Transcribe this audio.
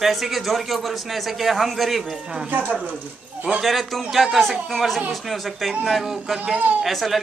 पैसे के जोर के ऊपर उसने ऐसा किया। हम गरीब है। क्या कर लोगे? वो कह रहे तुम क्या कर सकते, तुम्हारे से कुछ नहीं हो सकता, इतना वो करके ऐसा।